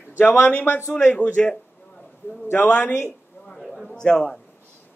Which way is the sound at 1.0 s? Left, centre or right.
Left.